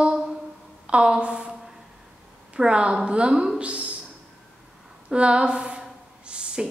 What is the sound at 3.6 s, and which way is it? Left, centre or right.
Speech, right.